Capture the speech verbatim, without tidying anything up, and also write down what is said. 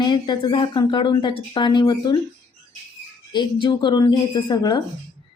त्याचं झाकण काढून त्याच्यात पाणी वतून एक जीव करून घ्यायचं सगळं.